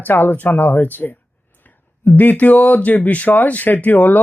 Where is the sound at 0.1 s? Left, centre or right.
Left.